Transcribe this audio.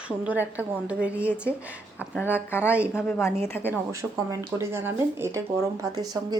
সুন্দর একটা গন্ধ বেরিয়েছে। আপনারা কারা এইভাবে বানিয়ে থাকেন অবশ্য কমেন্ট করে জানাবেন। এটা গরম ভাতের সঙ্গে।